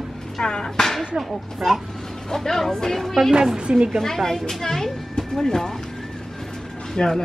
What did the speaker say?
Ha? Wala silang okra. Okra, wala. Pag nagsinigang tayo. Wala. Yeah.